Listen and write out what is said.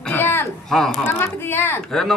दियन। हाँ। नमक दियन। हे।